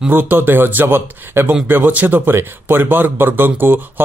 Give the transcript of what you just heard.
ମୃତଦେହ ଜବତ ଏବଂ ବ୍ୟବଚ୍ଛେଦ ପରେ ପରିବାରବର୍ଗଙ୍କୁ।